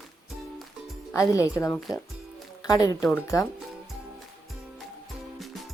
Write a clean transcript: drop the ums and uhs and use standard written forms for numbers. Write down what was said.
അതിലേക്ക് നമുക്ക് കടുകിട്ട് കൊടുക്കാം.